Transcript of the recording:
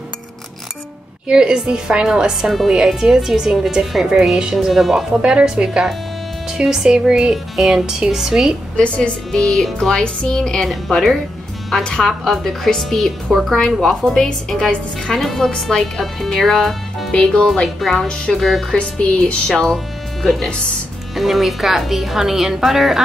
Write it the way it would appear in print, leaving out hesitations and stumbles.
Here is the final assembly ideas using the different variations of the waffle batter. So we've got 2 savory and 2 sweet. This is the glycine and butter on top of the crispy pork rind waffle base. And guys, this kind of looks like a Panera bagel, like brown sugar, crispy shell goodness. And then we've got the honey and butter.